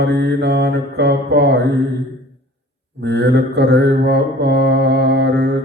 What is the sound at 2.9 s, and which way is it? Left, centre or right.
Mantra, right.